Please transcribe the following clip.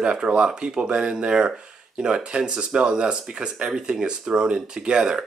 After a lot of people been in there, you know, it tends to smell, and that's because everything is thrown in together.